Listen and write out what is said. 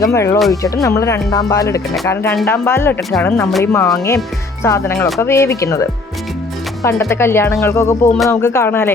വെള്ളം ഒഴിച്ചിട്ട് നമ്മൾ രണ്ടാം പാലെടുക്കേണ്ടത്. കാരണം രണ്ടാം പാലിലിട്ടിട്ടാണ് നമ്മൾ ഈ മാങ്ങയും സാധനങ്ങളൊക്കെ വേവിക്കുന്നത്. പണ്ടത്തെ കല്യാണങ്ങൾക്കൊക്കെ പോകുമ്പോൾ നമുക്ക് കാണാമല്ലേ.